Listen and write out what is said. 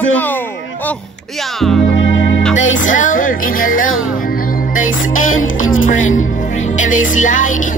Oh, yeah. There is hell in hello, there is end in friend, and there is lie in.